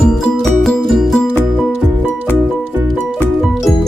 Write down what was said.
(no speech)